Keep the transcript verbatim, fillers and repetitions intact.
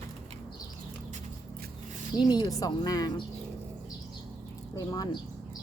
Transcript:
นี่มีอยู่สองนาง เลมอน